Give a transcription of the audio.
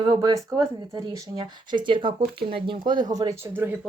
Ви обов'язково знайдете рішення. Шестірка кубків на дні колоди говорить, що в другій